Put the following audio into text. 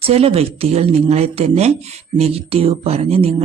ചില വ്യക്തികൾ നിങ്ങളെ തന്നെ നെഗറ്റീവ് പറഞ്ഞ്.